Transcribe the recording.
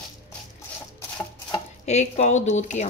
एक पाव दूध की।